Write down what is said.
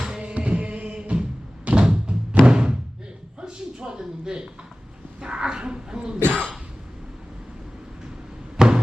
네, 훨씬 좋아졌는데 딱 한 군데.